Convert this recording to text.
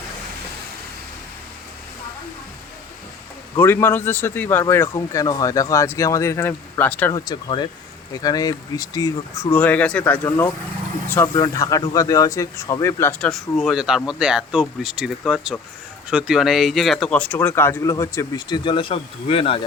গরিব মানুষদের সাথেই বারবার এরকম কেন হয়? দেখো আজকে আমাদের এখানে প্লাস্টার হচ্ছে ঘরের, এখানে বৃষ্টি শুরু হয়ে গেছে, তাই জন্য সব ঢাকা ঢুকা দেওয়া হয়েছে। সবে প্লাস্টার শুরু হয়েছে, তার মধ্যে এত বৃষ্টি দেখতে পাচ্ছ। সত্যি মানে এই যে এত কষ্ট করে কাজগুলো হচ্ছে, বৃষ্টির জলে সব ধুয়ে না যায়।